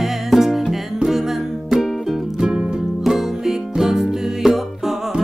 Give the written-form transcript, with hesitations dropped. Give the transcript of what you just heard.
And woman, hold me close to your heart.